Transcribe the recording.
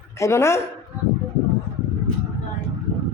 খাইবা না?